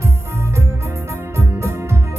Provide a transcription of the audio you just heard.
(no speech)